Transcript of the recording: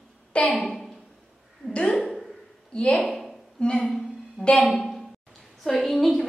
10. D E N, den. So இன்னைக்கு.